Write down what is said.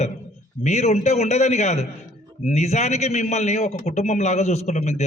మీరు ఉంటే ఉండదని కాదు, నిజానికి మిమ్మల్ని ఒక కుటుంబం లాగా చూసుకున్నాం. మీకు.